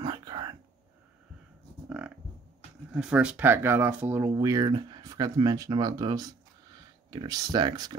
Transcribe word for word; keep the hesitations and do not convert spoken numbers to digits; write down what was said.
That card. Alright. The first pack got off a little weird. I forgot to mention about those. Get our stacks going.